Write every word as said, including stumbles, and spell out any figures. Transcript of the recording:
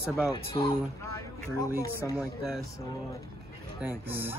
It's about two, three weeks, something like that. So, uh, thanks.